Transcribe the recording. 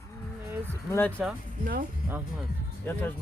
Mlecza? No. A, z mlecza. Ja też.